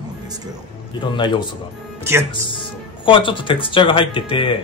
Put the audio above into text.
思うんですけど、いろんな要素がギュッ。ここはちょっとテクスチャーが入ってて。